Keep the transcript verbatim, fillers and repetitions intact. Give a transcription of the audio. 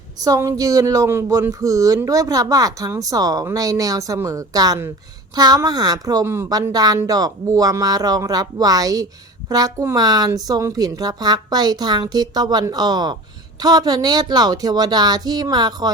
ทรงยืนลงบนพื้นด้วยพระบาททั้งสองในแนวเสมอกัน ท้าวมหาพรหมบันดาลดอกบัวมารองรับไว้ พระกุมารทรงผินพระพักตร์ไปทางทิศตะวันออก ทอดพระเนตรเหล่าเทวดาที่มาคอย